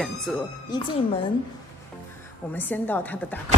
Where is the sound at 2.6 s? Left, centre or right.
Centre.